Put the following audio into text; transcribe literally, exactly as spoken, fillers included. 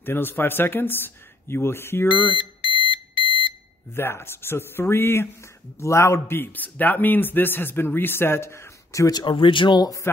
Then those five seconds, you will hear that. So three loud beeps. That means this has been reset to its original.